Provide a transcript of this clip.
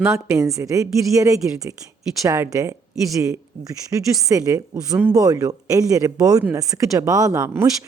Benzeri bir yere girdik. İçeride iri, güçlü cüsseli, uzun boylu, elleri boynuna sıkıca bağlanmış.